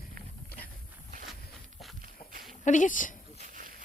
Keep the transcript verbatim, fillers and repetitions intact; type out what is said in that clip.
Hadi geç.